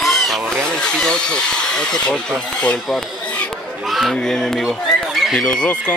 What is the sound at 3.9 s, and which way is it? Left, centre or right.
Speech, centre.